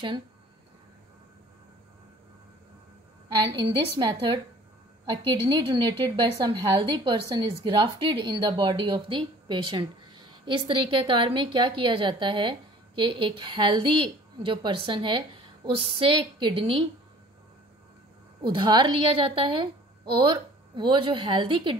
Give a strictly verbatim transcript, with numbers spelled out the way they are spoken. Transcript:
And in this method, a kidney donated by some healthy person is grafted in the body of the patient. इस तरीक़ेकार में क्या किया जाता है कि एक हेल्दी जो पर्सन है उससे किडनी उधार लिया जाता है और वो जो हेल्दी किडनी।